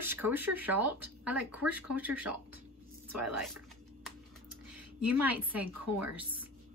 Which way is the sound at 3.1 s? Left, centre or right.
Right.